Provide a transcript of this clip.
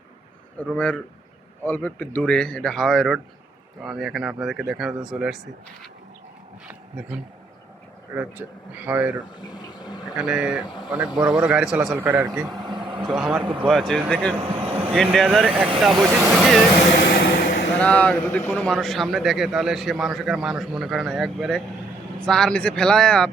রুমের অল্প একটু দূরে এটা হাওয়াই রোড। তো আমি এখানে আপনাদেরকে দেখানোর জন্য চলে আসছি। দেখুন, এটা হচ্ছে হাওয়াই রোড। এখানে অনেক বড় বড় গাড়ি চলাচল করে আর কি। তো আমার খুব ভয় আছে। দেখেন, ইন্ডিয়াদের একটা বৈশিষ্ট্য কি, তারা যদি কোনো মানুষ সামনে দেখে তাহলে সে মানুষকে আর মানুষ মনে করে না, একবারে চার নিচে ফেলায়।